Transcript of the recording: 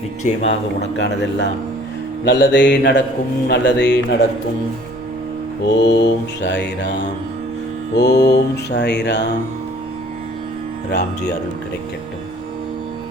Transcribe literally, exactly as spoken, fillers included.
நிச்சயமாக உனக்கானதெல்லாம் நல்லதே நடக்கும், நல்லதே நடக்கும். ஓம் சாய்ராம், ஓம் சாய்ராம். ராம்ஜி அருள் கிடைக்கட்டும்.